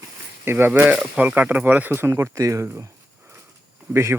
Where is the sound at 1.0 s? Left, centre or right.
Centre; by 2.8 s right.